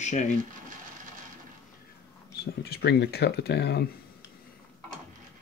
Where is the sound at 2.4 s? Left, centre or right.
Left.